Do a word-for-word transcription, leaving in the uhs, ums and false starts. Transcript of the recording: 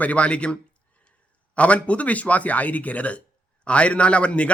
പരിപാലിക്കും? അവൻ പുതുവിശ്വാസി ആയിരിക്കരുത്. ആയിരുന്നാൽ അവൻ.